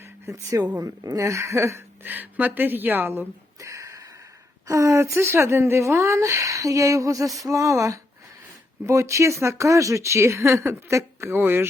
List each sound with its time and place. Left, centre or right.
0.3 s speech: right
0.8 s a woman's voice: right
1.2 s speech: right
2.0 s speech: right
3.6 s sniff: right
4.7 s speech: right